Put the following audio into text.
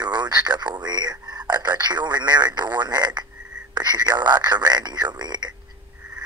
Road stuff over here. I thought she only married the one head, but she's got lots of Randys over here.